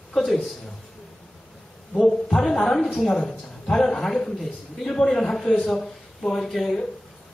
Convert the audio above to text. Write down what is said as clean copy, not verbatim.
꺼져 있어요. 뭐 발현 안 하는 게 중요하다고 했잖아요. 발현 안 하게끔 돼 있어요. 일본이라는 학교에서 뭐 이렇게.